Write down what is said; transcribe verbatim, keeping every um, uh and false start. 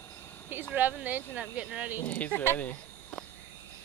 He's revving the engine up, getting ready. He's ready.